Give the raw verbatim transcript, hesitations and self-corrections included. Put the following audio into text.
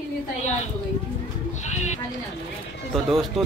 तैयार हो गई थी। तो दोस्तों।